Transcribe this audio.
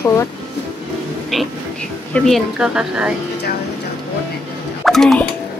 โค้ด นี่ เชฟเย็นก็คล้ายๆ เจ้าโทษเนี่ย เฮ้ย